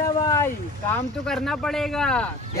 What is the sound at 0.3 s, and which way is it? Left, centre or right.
Speech, centre.